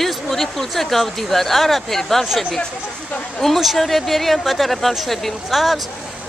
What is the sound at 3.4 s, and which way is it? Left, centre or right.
Speech, centre.